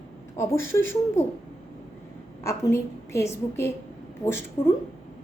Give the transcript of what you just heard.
অবশ্যই শুনব। আপনি ফেসবুকে পোস্ট করুন।